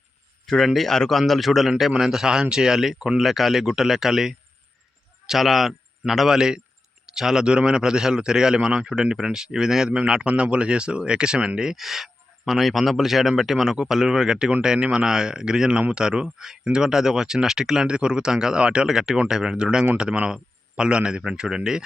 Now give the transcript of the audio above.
చూడండి, అరకు అందాలు చూడాలంటే మనం ఎంత సహాయం చేయాలి, కొండలెక్కాలి, గుట్టలెక్కాలి, చాలా నడవాలి, చాలా దూరమైన ప్రదేశాలు తిరగాలి మనం. చూడండి ఫ్రెండ్స్, ఈ విధంగా అయితే మేము నాటు పందెం పూలు చేస్తూ ఎక్కేసామండి. మనం ఈ పందెం పూలు చేయడం బట్టి మనకు పళ్ళు కూడా గట్టిగా ఉంటాయని మన గిరిజనులు నమ్ముతారు. ఎందుకంటే అది ఒక చిన్న స్టిక్ లాంటిది కొరుకుతాం కదా, వాటి వల్ల గట్టిగా ఉంటాయి ఫ్రెండ్స్, దృఢంగా ఉంటుంది మన పళ్ళు అనేది ఫ్రెండ్స్. చూడండి.